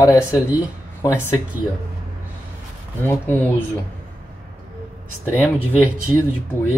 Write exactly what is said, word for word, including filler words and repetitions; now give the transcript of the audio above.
Essa ali com essa aqui, ó. Uma com uso extremo, divertido, de poeira.